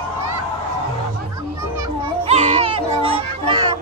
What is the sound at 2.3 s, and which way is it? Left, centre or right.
Music, right.